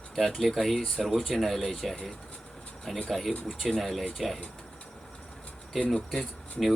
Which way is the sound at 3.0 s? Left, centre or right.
Centre.